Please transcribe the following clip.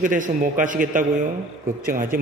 그래서 못 가시겠다고요? 걱정하지.